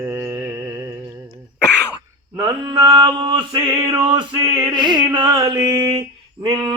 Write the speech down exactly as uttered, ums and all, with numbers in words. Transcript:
ನನ್ನ ಉಸಿರು ಸಿರಿನಲಿ ನಿನ್ನ.